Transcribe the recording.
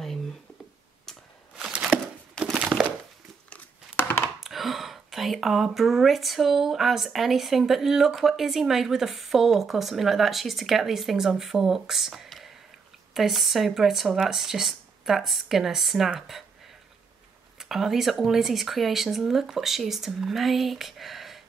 They are brittle as anything, but look what Izzy made with a fork or something like that. She used to get these things on forks. They're so brittle, that's gonna snap. Oh, these are all Izzy's creations. Look what she used to make.